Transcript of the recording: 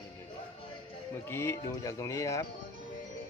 เมื่อกี้ดูจากตรงนี้นะครับ